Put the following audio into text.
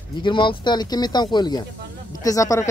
26 talikka metan qo'yilgan. Bitta заправка.